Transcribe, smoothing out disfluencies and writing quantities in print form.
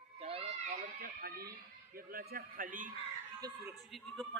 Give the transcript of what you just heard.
त्यावेळेला कॉलमच्या खाली, टेबलाच्या खाली तिथं सुरक्षित तिथं.